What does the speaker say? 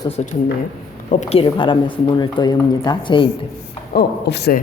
없어서 좋네요. 없기를 바라면서 문을 또 엽니다. 제이드. 없어요.